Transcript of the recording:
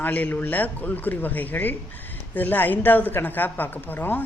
நாளில் உள்ள கொள்குறி வகைகள். இதில் ஐந்தாவது கணக்காக பார்க்க போகிறோம்.